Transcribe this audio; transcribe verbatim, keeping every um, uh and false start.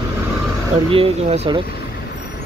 और ये जो है सड़क।